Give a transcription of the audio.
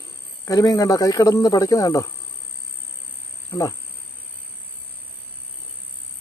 കരിമീൻ കണ്ടോ, കൈ കിടന്ന് പടയ്ക്കുന്ന കണ്ടോ? കണ്ടോ?